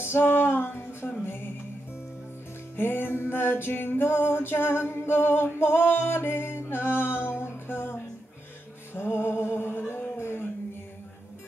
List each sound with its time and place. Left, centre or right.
0.0 s music: left
2.7 s music: left
10.1 s a sound: left